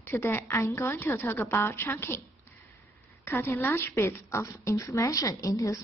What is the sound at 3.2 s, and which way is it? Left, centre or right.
A woman's voice, left.